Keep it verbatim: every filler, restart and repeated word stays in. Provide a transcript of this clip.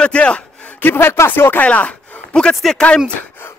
Terre qui peut passer au kay là. Pour que tu te kay.